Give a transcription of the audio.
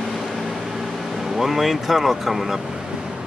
One lane tunnel coming up.